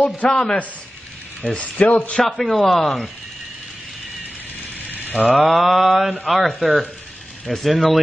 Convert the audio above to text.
Old Thomas is still chuffing along. And Arthur is in the lead.